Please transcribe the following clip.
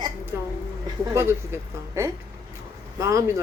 진짜 복 받으시겠다. 예? 마음이.